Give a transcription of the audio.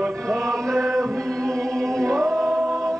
Ka lehua.